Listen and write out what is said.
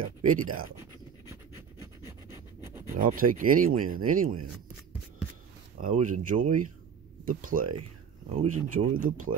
$50. And I'll take any win, any win. I always enjoy the play. I always enjoy the play.